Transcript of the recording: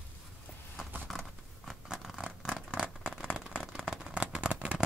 (no speech)